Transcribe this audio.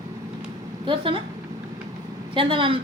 ತೋರ್ಸಮ್ಮ. ಚಂದ.